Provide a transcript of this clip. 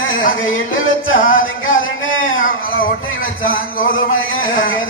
அங்க எள்ளு வச்சா திங்காதுன்னு. ஒட்டி வச்சான் கோதுமையே. அங்க.